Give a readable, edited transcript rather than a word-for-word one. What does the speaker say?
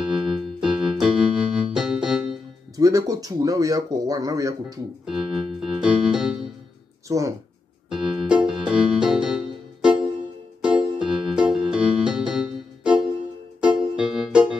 Nti wei bɛkɔ 2 na wei akɔ 1 na wei akɔ 2. So ho.